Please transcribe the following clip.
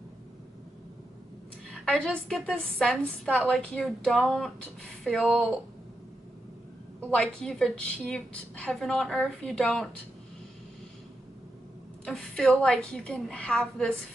I just get this sense that like you don't feel like you've achieved heaven on earth. You don't feel like you can have this